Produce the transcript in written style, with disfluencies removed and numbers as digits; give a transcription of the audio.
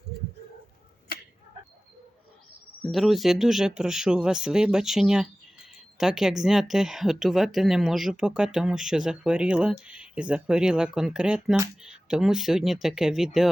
Друзі, дуже прошу вас вибачення, так як зняти, готувати не можу поки, тому що захворіла і захворіла конкретно, тому сьогодні таке відео.